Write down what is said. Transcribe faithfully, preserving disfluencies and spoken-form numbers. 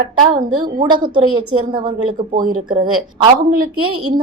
கரெக்டா வந்து ஊடகத்துறையை சேர்ந்தவர்களுக்கு போயிருக்கிறது. அவங்களுக்கே இந்த.